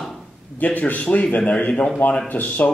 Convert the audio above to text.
Get your sleeve in there. You don't want it to soak.